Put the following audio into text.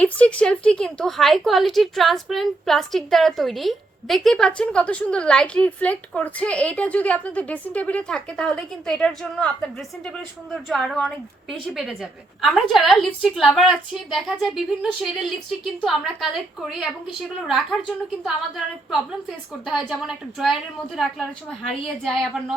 Lipstick শেলফটি কিন্তু high কোয়ালিটির transparent plastic দ্বারা তৈরি। দেখতেই পাচ্ছেন কত সুন্দর লাইট রিফ্লেক্ট করছে। এইটা যদি আপনাদের ড্রেসিং টেবিলে থাকে তাহলে কিন্তু এটার জন্য আপনার ড্রেসিং টেবিলের সৌন্দর্য আরো অনেক বেশি বেড়ে যাবে। আমরা যারা লিপস্টিক লাভার আছি, দেখা যায় বিভিন্ন শেডের লিপস্টিক কিন্তু আমরা কালেক্ট করি এবং কি সেগুলো রাখার জন্য কিন্তু আমাদের অনেক প্রবলেম ফেস করতে হয়। যেমন একটা ড্রয়ারের মধ্যে রাখলে অনেক সময় হারিয়ে যায়, আবার।